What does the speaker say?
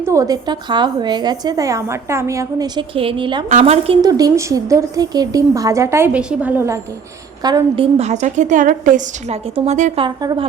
কিন্তু ওদেরটা খাওয়া হয়ে গেছে, তাই আমারটা আমি এখন এসে খেয়ে নিলাম। আমার কিন্তু ডিম সিদ্ধর থেকে ডিম ভাজাটাই বেশি ভালো লাগে, কারণ ডিম ভাজা খেতে আরও টেস্ট লাগে। তোমাদের কার কার ভালো